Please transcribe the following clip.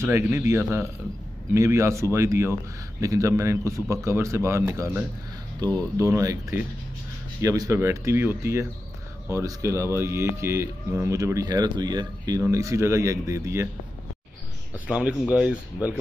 दूसरा एग नहीं दिया था, मैं भी आज सुबह ही दिया हो, लेकिन जब मैंने इनको सुबह कवर से बाहर निकाला है तो दोनों एग थे। ये अब इस पर बैठती भी होती है। और इसके अलावा ये कि मुझे बड़ी हैरत हुई है कि इन्होंने इसी जगह ही एग दे दी है। अस्सलाम वालेकुम गाइस, welcome.